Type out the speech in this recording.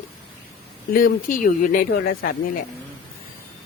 ลืมที่อยู่อยู่ในโทรศัพท์นี่แหละ